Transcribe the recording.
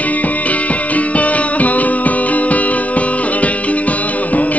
In my heart, in my heart.